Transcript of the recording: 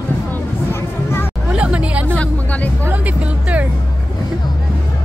Wala man ni ano. Wala man ni filter.